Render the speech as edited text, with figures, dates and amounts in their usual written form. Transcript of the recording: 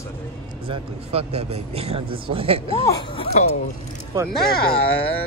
Exactly. Fuck that baby. I just went. Whoa. Fuck that baby.